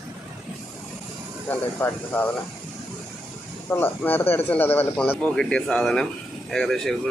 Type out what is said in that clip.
കണ്ടോ, ഇപ്പം അടിച്ച സാധനം കൊള്ളാം. നേരത്തെ അടിച്ചതിന്റെ അതേ വലിപ്പമുണ്ട്. ഇപ്പോൾ കിട്ടിയ സാധനം ഏകദേശം.